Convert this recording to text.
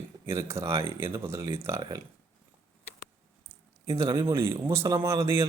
இருக்கிறாய் என்று பதிலளித்தார்கள். இந்த நபிமொழி உம்மு சலமா ரலியல்லாஹு.